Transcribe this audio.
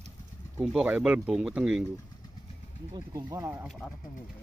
Kumpul kayak melembung wetenge engko. Engko dikumpul arep.